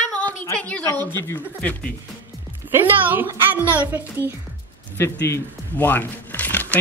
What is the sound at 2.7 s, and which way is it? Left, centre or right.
Speech, right.